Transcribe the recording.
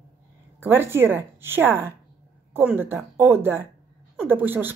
Квартира, ча, комната, oda. Ну, допустим,